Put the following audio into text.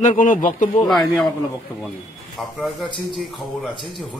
আপনার কোনো বক্তব্য? না, এ নিয়ে আমার কোনো বক্তব্য নেই। আপনার কাছে যে খবর আছে যে।